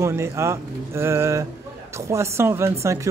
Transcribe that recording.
On est à 325